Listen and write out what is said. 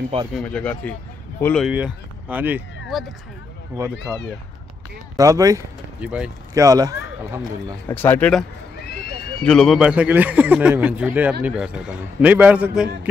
Parking में जगह थी, फुल हुई हुई है। हाँ जी, वो दिखा दिया। रात भाई। जी भाई। क्या हाल है? अल्हम्दुलिल्लाह। एक्साइटेड है झूलों में बैठने के लिए? नहीं, मैं झूले अब नहीं बैठ सकता। मैं नहीं बैठ सकते?